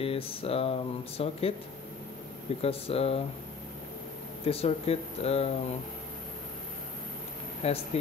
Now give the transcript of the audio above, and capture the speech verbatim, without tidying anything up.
This um, circuit, because uh, this circuit um, has the